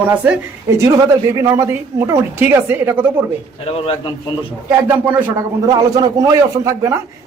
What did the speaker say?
আছে। এই zero feather baby নর্মাদি মোটামুটি ঠিক আছে। এটা কত পড়বে? এটা পড়বে একদম 1500। একদম 1500 টাকা বন্ধুরা, আলোচনার কোনোই অপশন থাকবে না।